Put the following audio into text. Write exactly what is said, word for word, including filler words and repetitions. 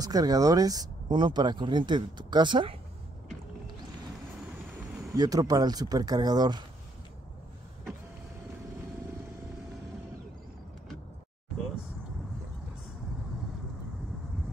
Dos cargadores, uno para corriente de tu casa y otro para el supercargador. Dos.